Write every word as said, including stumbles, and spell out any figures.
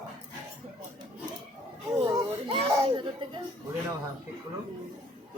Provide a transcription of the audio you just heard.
ও, ওর নিয়ে আসলি ভেতর থেকে। খুলে নাও, হ্যাঁ, কেক খোলো।